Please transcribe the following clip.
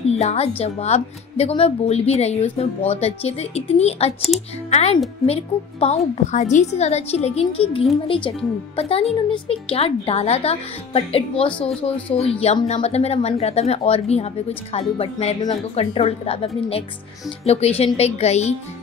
लाजवाब। देखो मैं बोल भी रही हूँ इसमें बहुत अच्छी है, तो इतनी अच्छी। एंड मेरे को पाव भाजी से ज़्यादा अच्छी लगी इनकी ग्रीन वाली चटनी। पता नहीं इन्होंने इसमें क्या डाला था, but it was so so so yum ना। मतलब मेरा मन करता मैं और भी यहाँ पे कुछ खा लूँ, बट मैंने अपने मन को कंट्रोल करा। मैं अपनी नेक्स्ट लोकेशन पे गई।